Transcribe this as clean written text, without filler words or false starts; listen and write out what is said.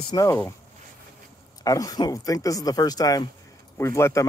Snow. I don't think this is the first time we've let them